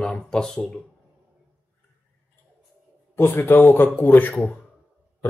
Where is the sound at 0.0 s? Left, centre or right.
Centre.